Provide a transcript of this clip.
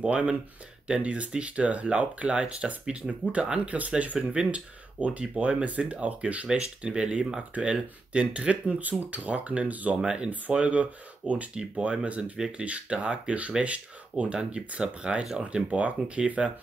Bäumen, denn dieses dichte Laubkleid, das bietet eine gute Angriffsfläche für den Wind und die Bäume sind auch geschwächt, denn wir erleben aktuell den dritten zu trockenen Sommer in Folge und die Bäume sind wirklich stark geschwächt und dann gibt es verbreitet auch noch den Borkenkäfer.